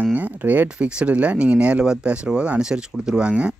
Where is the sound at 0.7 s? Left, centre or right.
Centre.